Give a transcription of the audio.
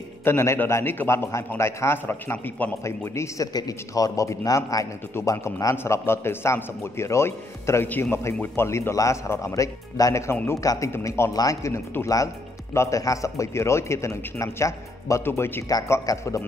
ទិន្នន័យដដែលនេះក៏បានបង្ហាញផងដែរថាសម្រាប់ឆ្នាំ2021នេះសេដ្ឋកិច្ច Digital របស់វៀតណាមអាចនឹងទទួលបានកំណើនសរុបដល់ទៅ31%ត្រូវជាង21,000លានដុល្លារសហរដ្ឋអាមេរិកដែលនៅក្នុងនោះការទិញទំនិញអនឡាញគឺនឹងផ្ទុះឡើងដល់ទៅ53%ធៀបទៅនឹងឆ្នាំចាស់បើទោះបីជាការកក់ការធ្វើដំណើរ។